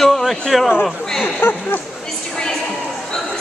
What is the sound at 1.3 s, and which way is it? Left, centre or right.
Speech, left.